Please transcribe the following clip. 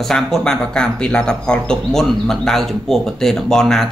ព្រះសម្ពុទ្ធបានប្រកាសអំពីលទ្ធផលទុកមុនមិនដៅចំពោះប្រទេសតំបន់ណា។